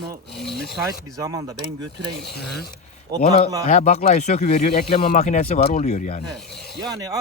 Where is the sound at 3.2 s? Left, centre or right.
Left.